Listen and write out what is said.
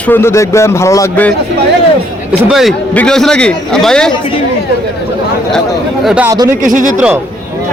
পর্যন্ত দেখবেন, ভালো লাগবে। ইসুফ ভাই, বিক্রি হয়েছে নাকি ভাই? এটা আধুনিক কৃষি চিত্র।